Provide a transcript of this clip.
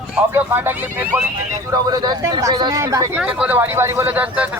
आप लोग कांटा clip nail polish बिंदी चूड़ा बोले 10 रुपए, 10 रुपए। किचन बोले, बारी बारी बोले 10 10।